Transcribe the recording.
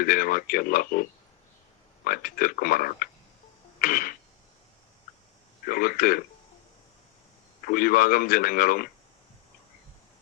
ദിനമാക്കി അള്ളാഹു മാറ്റി തീർക്കുമാറാവട്ടെ. ലോകത്ത് ഭൂരിഭാഗം ജനങ്ങളും